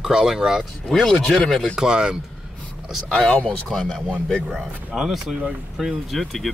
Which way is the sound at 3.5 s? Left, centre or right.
Centre.